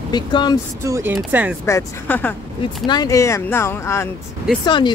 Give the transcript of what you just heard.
becomes too intense, but it's 9 a.m. now and the sun is